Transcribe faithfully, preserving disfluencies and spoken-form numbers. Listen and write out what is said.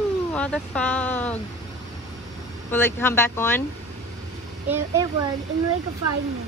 All the fog. Will it come back on? It, it would in like a five minutes.